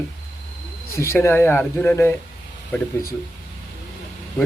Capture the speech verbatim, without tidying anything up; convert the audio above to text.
ശിഷ്യനായ അർജുനനെ പഠിപ്പിച്ചു.